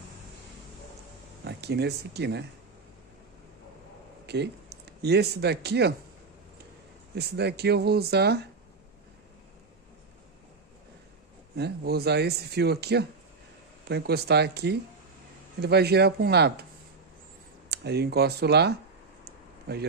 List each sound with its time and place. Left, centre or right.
1.4 s speech: right
4.3 s speech: right
7.2 s speech: right
11.5 s speech: right
17.6 s speech: right